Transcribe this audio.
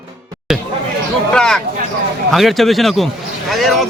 টুকটাক। আগের চেয়ে বেশি না কম? আগের মতো।